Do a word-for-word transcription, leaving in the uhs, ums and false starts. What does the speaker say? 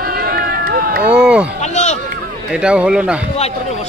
ও, এটাও হলো না।